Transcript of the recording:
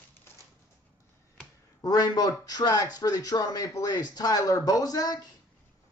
Rainbow Tracks for the Toronto Maple Leafs, Tyler Bozak.